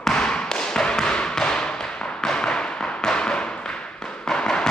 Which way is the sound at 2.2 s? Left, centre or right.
Left.